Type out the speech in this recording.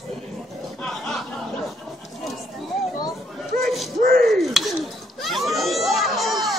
Break free!